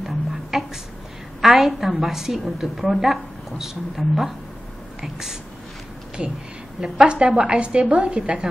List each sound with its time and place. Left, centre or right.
0.0 s music: centre
1.4 s a woman's voice: centre
6.8 s a woman's voice: centre